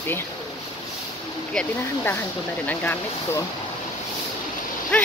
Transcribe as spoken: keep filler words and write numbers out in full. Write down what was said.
Kaya dinahan-dahan ko na rin ang gamit ko.